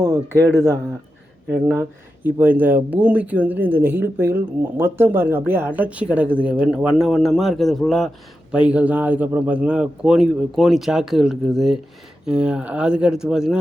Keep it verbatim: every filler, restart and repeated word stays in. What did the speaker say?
கேடு தான். ஏன்னா இப்போ இந்த பூமிக்கு வந்துட்டு இந்த நெகிழி பைகள் மொத்தம் பாருங்கள், அப்படியே அடைச்சி கிடக்குதுங்க. வண்ண வண்ணமாக இருக்கிறது ஃபுல்லாக பைகள் தான். அதுக்கப்புறம் பார்த்தீங்கன்னா கோணி கோணி சாக்குகள் இருக்குது. அதுக்கடுத்து பார்த்தீங்கன்னா.